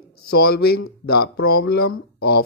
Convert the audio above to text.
Solving the problem of